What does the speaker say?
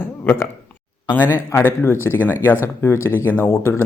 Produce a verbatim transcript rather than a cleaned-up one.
വെക്കാം. അങ്ങനെ അടുപ്പിൽ വെച്ചിരിക്കുന്ന, ഗ്യാസ് അടുപ്പിൽ വെച്ചിരിക്കുന്ന ഓട്ടുരുളി.